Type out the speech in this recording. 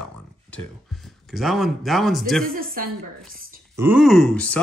That one too. Because that one's different. This is a sunburst. Ooh,